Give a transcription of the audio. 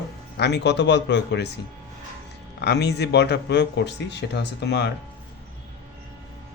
আমি কত বল প্রয়োগ করেছি? আমি যে বলটা প্রয়োগ করছি সেটা হচ্ছে তোমার